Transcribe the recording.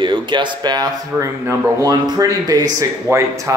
Guest bathroom number one, pretty basic white tile.